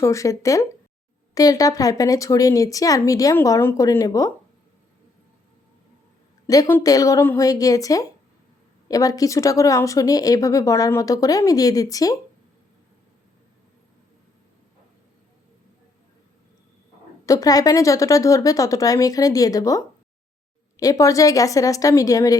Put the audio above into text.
সর্ষের তেল। তেলটা ফ্রাই প্যানে ছড়িয়ে নিচ্ছি আর মিডিয়াম গরম করে নেব। দেখুন তেল গরম হয়ে গিয়েছে। এবার কিছুটা করে অংশ নিয়ে এইভাবে বড়ার মতো করে আমি দিয়ে দিচ্ছি। তো ফ্রাই প্যানে যতটা ধরবে ততটা আমি এখানে দিয়ে দেব। এ পর্যায়ে গ্যাসের আঁচটা মিডিয়ামে।